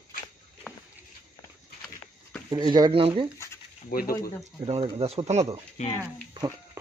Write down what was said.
এই জায়গাটির নাম কি? বৈদ্যপুর। এটা আমাদের দাসপুর থানা তো? হুম।